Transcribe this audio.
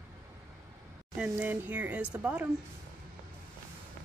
And then here is the bottom.